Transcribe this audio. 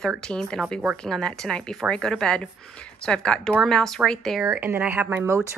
13th, and I'll be working on that tonight before I go to bed. So I've got Dormouse right there, and then I have my